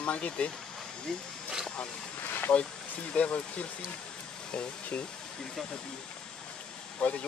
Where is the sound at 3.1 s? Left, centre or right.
Left.